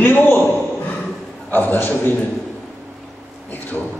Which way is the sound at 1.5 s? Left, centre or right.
Left.